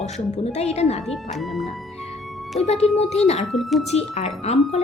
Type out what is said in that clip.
অসম্পূর্ণ, তাই এটা না দিয়ে পারলাম না। ওই বাটির মধ্যে নারকেল কুচি আর আমকলা।